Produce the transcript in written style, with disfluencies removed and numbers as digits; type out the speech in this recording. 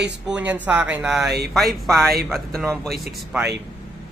Price po niyan sa akin ay 5.5 at ito naman po ay 6.5.